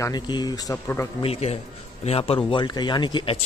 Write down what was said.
यानी कि सब प्रोडक्ट मिल के है। और यहाँ पर वर्ल्ड का यानी कि।